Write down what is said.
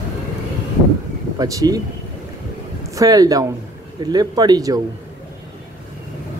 પછી fell down એટલે પડી જવું.